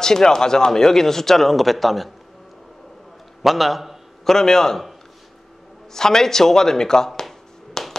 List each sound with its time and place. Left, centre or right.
0.0 s speech: centre
3.4 s a sound: centre
4.3 s speech: centre
5.9 s speech: centre
7.8 s finger snapping: centre